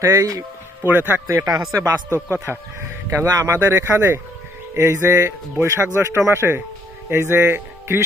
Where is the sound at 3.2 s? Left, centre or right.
Right.